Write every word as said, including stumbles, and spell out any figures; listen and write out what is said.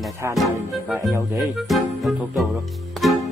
ꯅꯁꯥ ꯅꯥꯜꯂꯤꯅꯦ ꯚꯥꯏ, ꯑꯩ ꯌꯥꯎꯗꯦ, ꯅꯪ ꯊꯣꯛ ꯇꯧꯔꯣ꯫